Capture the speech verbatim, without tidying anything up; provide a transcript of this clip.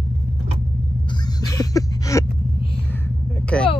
Okay. Whoa.